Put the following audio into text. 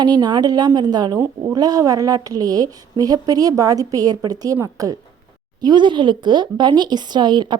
தனி நாடு இல்லாமல் இருந்தாலும் உலக வரலாற்றிலேயே மிகப்பெரிய பாதிப்பு ஏற்படுத்திய மக்கள். யூதர்களுக்கு பனி இஸ்ராயில்.